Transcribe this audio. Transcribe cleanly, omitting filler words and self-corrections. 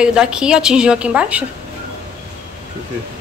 Veio daqui, atingiu aqui embaixo? O quê?